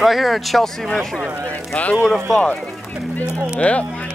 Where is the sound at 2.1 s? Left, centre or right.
Centre.